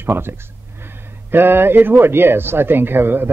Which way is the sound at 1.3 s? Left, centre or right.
Right.